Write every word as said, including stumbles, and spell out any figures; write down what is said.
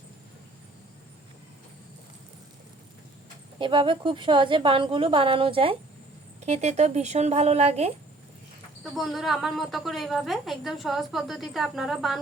এভাবে খুব সহজে বানগুলো বানানো যায়, খেতে তো ভীষণ ভালো লাগে। তো বন্ধুরা, আমার মতো করে এভাবে একদম সহজ পদ্ধতিতে আপনারা বান।